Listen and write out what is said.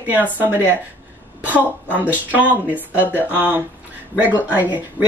Down some of that pulp, the strongness of the regular onion.